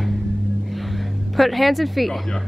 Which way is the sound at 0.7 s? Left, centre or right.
Centre.